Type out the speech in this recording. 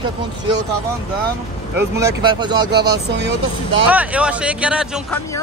O que aconteceu? Eu tava andando, aí os moleques vão fazer uma gravação em outra cidade. Ah, eu achei que era de um caminhão.